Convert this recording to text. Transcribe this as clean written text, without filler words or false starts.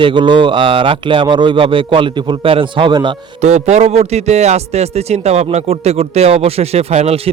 এগুলো রাখলে আমার ওইভাবে কোয়ালিটিফুল প্যারেন্টস হবে না। তো পরবর্তীতে আস্তে আস্তে চিন্তা ভাবনা করতে করতে অবশেষে ফাইনাল।